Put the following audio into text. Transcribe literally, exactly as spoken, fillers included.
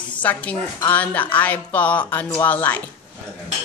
Sucking on the eyeball on walleye.